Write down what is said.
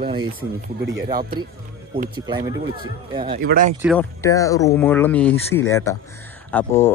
AC food അടിക്കുക. രാത്രി പൊളിച്ച്, ക്ലൈമറ്റ് പൊളിച്ച്. ഇവിടെ ആക്ച്വലി ഒറ്റ റൂമുകളിലും AC ഇല്ല കേട്ടാ. അപ്പോൾ.